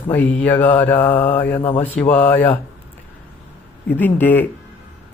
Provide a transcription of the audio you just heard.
തസ്മൈ യകാരായ നമഃ ശിവായ. ഇതിന്റെ